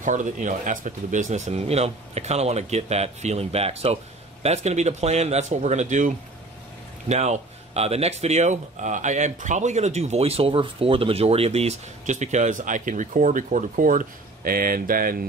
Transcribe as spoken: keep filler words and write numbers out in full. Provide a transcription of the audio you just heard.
Part of the, you know, aspect of the business, and, you know, I kinda wanna get that feeling back. So that's gonna be the plan. That's what we're gonna do. Now, uh, the next video, uh, I am probably gonna do voiceover for the majority of these, just because I can record, record, record, and then